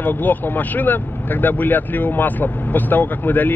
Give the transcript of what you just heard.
Глохла машина, когда были отливы масла, после того, как мы долили.